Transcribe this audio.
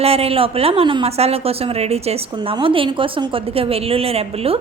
చల్లారే లోపల మనం మసాలా కోసం రెడీ చేసుకుందాము. దీనికోసం కొద్దిగా వెల్లుల్లి రెబ్బలు,